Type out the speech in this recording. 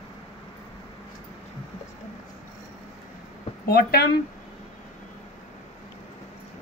Bottom.